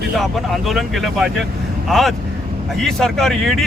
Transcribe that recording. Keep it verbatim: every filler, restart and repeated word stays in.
तिथं आपण आंदोलन केलं पाहिजे. आज ही सरकार ईडी.